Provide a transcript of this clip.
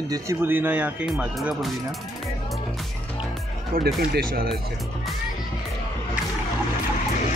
देसी पुदीना, यहाँ के हिमाचल का पुदीना, तो डिफरेंट टेस्ट आ रहा है इससे।